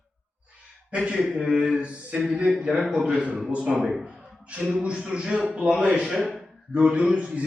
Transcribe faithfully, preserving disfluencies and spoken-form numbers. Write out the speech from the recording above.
Peki e, sevgili genel koordinatörüm Osman Bey, şimdi uyuşturucu kullanma yaşı gördüğümüz.